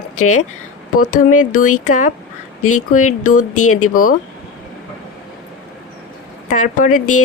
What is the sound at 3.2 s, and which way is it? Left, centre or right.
Speech, left.